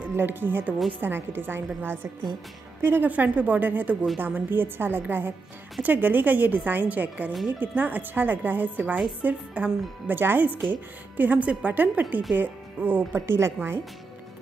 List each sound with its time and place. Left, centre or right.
0.1 s a woman's voice: right
2.8 s a woman's voice: right